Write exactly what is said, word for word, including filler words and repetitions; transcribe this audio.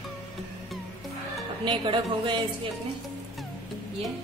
अपने कड़क हो गए, इसलिए अपने ये।